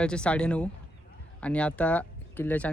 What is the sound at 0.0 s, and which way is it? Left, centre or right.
Speech, centre.